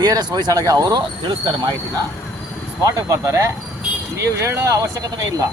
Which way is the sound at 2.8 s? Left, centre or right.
Right.